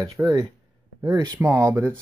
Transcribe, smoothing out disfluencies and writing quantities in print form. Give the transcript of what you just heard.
It's very, very small, but it's